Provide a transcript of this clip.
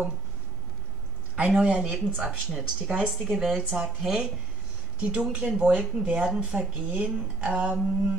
Ein neuer Lebensabschnitt. Die geistige Welt sagt, hey, die dunklen Wolken werden vergehen.